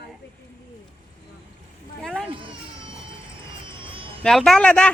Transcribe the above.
వెళ్తాం లేదా?